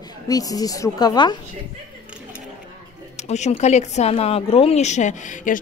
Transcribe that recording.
Видите, здесь рукава. В общем, коллекция, она огромнейшая. Я же